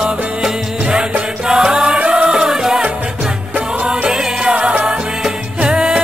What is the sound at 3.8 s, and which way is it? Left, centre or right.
Music, centre.